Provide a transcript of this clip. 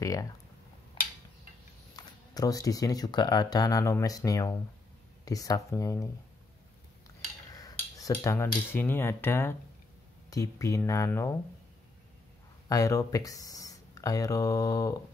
Ya. Terus di sini juga ada Nanomesh Neo di shaftnya ini. Sedangkan di sini ada TB Nano Aeropex Aero.